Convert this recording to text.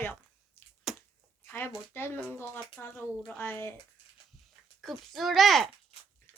잘 못되는 것 같아서 울어요. 급수를.